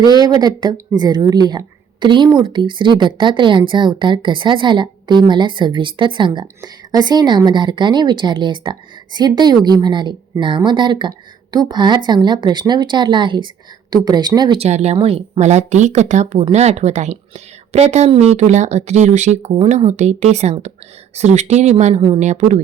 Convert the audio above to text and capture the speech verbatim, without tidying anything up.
देव दत्त जरूर लिहा. त्रिमूर्ती श्री दत्तात्रयांचा अवतार कसा झाला ते मला सविस्तर सांगा, असे नामधारकाने विचारले असता सिद्धयोगी म्हणाले, नामधारका, तू फार चांगला प्रश्न विचारला आहेस. तू प्रश्न विचारल्यामुळे मला ती कथा पूर्ण आठवत आहे. प्रथम मी तुला अत्री ऋषी कोण होते ते सांगतो. सृष्टी निर्माण होण्यापूर्वी.